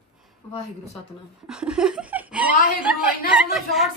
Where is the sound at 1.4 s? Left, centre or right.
Centre.